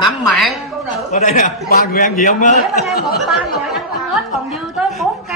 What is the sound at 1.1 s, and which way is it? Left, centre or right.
A man's voice, left.